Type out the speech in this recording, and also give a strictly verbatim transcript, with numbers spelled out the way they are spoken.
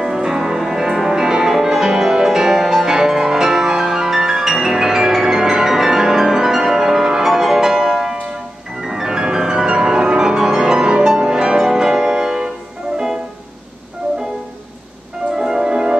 (no speech)